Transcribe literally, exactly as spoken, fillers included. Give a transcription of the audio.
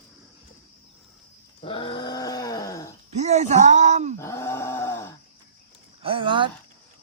พี่ไอ้สาม เฮ้ยวัด